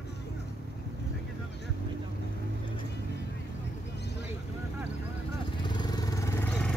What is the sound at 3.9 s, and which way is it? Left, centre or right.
Vehicle, left.